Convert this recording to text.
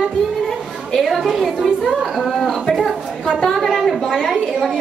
තියෙන්නේ නෑ. ඒ වගේ හේතු නිසා අපිට කතා කරන්න බයයි. ඒ වගේ.